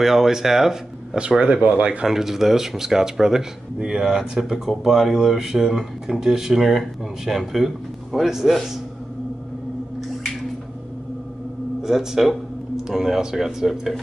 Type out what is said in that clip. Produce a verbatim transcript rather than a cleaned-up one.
We always have. I swear they bought like hundreds of those from Scott's Brothers. The uh, typical body lotion, conditioner, and shampoo. What is this? Is that soap? And they also got soap there.